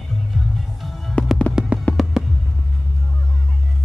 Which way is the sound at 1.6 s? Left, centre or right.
Centre.